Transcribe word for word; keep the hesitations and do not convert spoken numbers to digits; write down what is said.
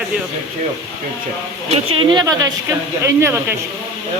Diyor. Gökçe yok. Gökçe. Gökçe, önüne bak aşkım. Önüne bak aşkım.